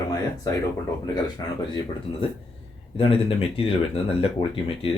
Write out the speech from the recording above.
Side open ടോപ്പിന്റെ കളക്ഷനാണ് പരിചയപ്പെടുത്തുന്നത്. ഇതാണ് ഇതിന്റെ മെറ്റീരിയൽ വരുന്നത്. നല്ല ക്വാളിറ്റി മെറ്റീരിയൽ.